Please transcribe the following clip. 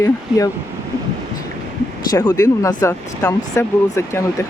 Я ще годину назад там все було затягнуте.